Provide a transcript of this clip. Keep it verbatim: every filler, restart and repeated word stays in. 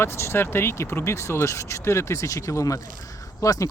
двадцять четвертий рік і пробіг всього лише чотири тисячі кілометрів. Класні.